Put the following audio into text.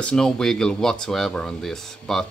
There's no wiggle whatsoever on this, but